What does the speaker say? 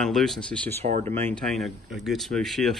Looseness, it's just hard to maintain a good smooth shift.